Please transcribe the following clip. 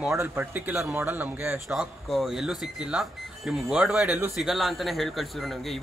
Model, particular model ನಮಗೆ stock ಎಲ್ಲೂ ಸಿಗ್ತಿಲ್ಲ, ನಿಮ್ಗೆ ವರ್ಲ್ಡ್ ವೈಡ್ ಎಲ್ಲೂ ಸಿಗಲ್ಲ ಅಂತಲೇ ಹೇಳಿ ಕಳಿಸಿದ್ರು ನಮಗೆ.